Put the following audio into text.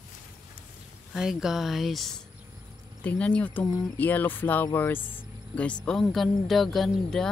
Hi guys. Tingnan niyo itong yellow flowers. Guys, oh, ang ganda-ganda.